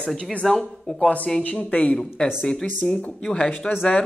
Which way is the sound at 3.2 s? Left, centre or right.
Centre.